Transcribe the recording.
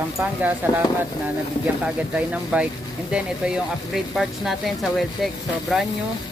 Pampanga, salamat na nabigyan kaagad tayo ng bike. And then ito yung upgrade parts natin sa Wheeltek. So brand new.